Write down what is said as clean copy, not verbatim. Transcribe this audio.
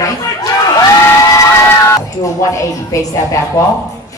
Do a 180, face that back wall.